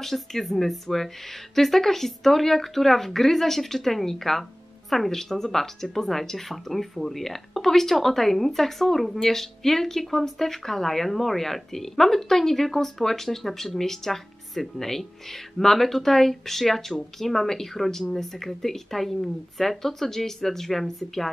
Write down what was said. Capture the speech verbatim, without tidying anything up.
Wszystkie zmysły. To jest taka historia, która wgryza się w czytelnika. Sami zresztą zobaczcie, poznajcie Fatum i Furię. Opowieścią o tajemnicach są również Wielkie Kłamstewka Liane Moriarty. Mamy tutaj niewielką społeczność na przedmieściach Sydney. Mamy tutaj przyjaciółki, mamy ich rodzinne sekrety, ich tajemnice, to co dzieje się za drzwiami sypialni.